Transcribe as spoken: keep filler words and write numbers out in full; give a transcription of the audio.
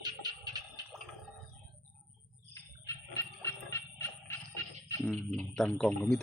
อืมตั้งกล้องก็มี